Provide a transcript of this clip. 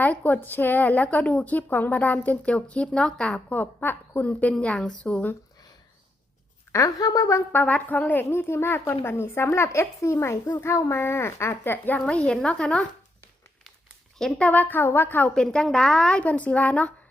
ค์กดแชร์ แล้วก็ดูคลิปของมาดามจนจบคลิปเนาะกราบขอบพระคุณเป็นอย่างสูง เอาเข้ามาเบิ่งประวัติของเลขมีที่มาก่อนบัดนี้สำหรับ FC ใหม่เพิ่งเข้ามา อาจจะยังไม่เห็นเนาะค่ะเนาะ เห็นแต่ว่าเขาเป็นจังได้เพิ่นสิว่าเนาะ